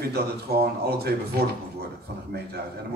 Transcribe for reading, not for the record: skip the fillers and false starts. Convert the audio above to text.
Vind dat het gewoon alle twee bevorderd moet worden van de gemeente uit. En